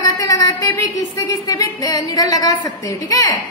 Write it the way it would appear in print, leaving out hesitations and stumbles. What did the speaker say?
लगाते लगाते भी, खींचते खींचते भी नीडल लगा सकते हैं, ठीक है।